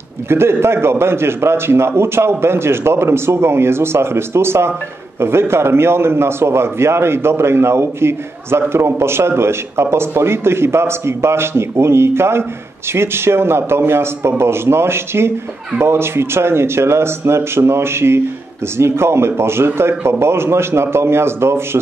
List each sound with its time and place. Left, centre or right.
0.3 s a man's voice: right